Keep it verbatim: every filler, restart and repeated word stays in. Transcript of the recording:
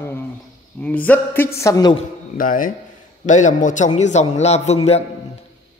Rất thích săn lùng. Đấy, đây là một trong những dòng la vương miện.